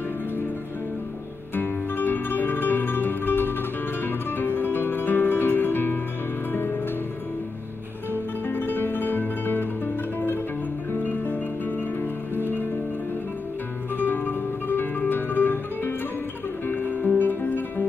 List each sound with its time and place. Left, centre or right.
1.5 s music: left
8.1 s music: left
13.9 s music: left